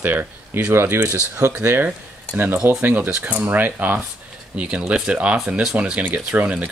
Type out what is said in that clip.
There. Usually what I'll do is just hook there, and then the whole thing will just come right off, and you can lift it off, and this one is going to get thrown in the